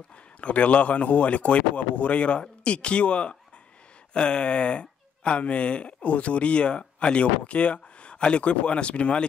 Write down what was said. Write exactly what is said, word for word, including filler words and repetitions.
radhiallahu anhu, alikuwepo Abu Huraira ikiwa eh, amehudhuria aliyopokea, alikuwepo Anas bin Malik.